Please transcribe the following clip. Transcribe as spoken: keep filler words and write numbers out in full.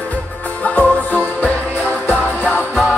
Mä oon sun perjantai.